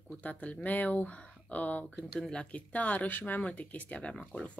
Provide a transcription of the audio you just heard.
Cu tatăl meu, cântând la chitară și mai multe chestii aveam acolo.